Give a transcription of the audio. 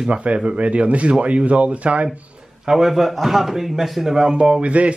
Is my favourite radio, and this is what I use all the time. However, I have been messing around more with this.